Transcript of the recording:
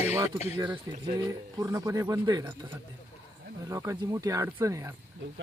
वाहतुकीचे रस्ते हे पूर्णपणे बंद आहेत आता सध्या. म्हणजे लोकांची मोठी अडचण आहे आज.